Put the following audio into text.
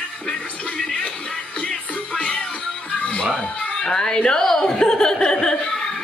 Bye. I know.